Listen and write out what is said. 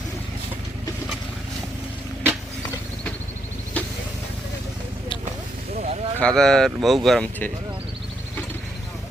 ખાતર બહુ ગરમ છે.